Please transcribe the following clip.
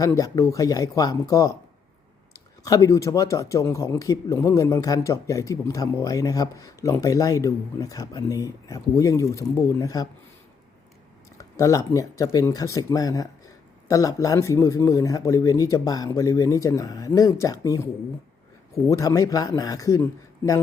ท่านอยากดูขยายความก็ เข้าไปดูเฉพาะเจาะจงของคลิปหลวงพ่อเงินบางคลานจอบใหญ่ที่ผมทำเอาไว้นะครับ ลองไปไล่ดูนะครับ อันนี้นะหูยังอยู่สมบูรณ์นะครับ ตลับเนี่ยจะเป็นคลาสสิกมากนะฮะ ตลับร้านฝีมือนะฮะบริเวณนี้จะบางบริเวณนี้จะหนา เนื่องจากมีหู หูทำให้พระหนาขึ้นดัง